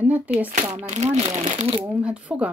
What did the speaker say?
Tészta, meg van ilyen durum, hát fogalmam.